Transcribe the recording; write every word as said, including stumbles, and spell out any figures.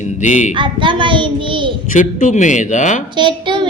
అర్థమైంది. చెట్టు మీద చెట్టు.